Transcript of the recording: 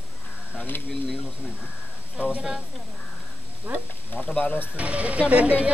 తాగనీకి వీళ్ళు నీళ్ళు వస్తున్నాయా? వాటర్ బాగానే వస్తుంది.